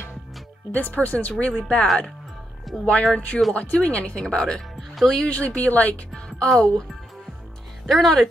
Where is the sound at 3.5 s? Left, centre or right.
Left.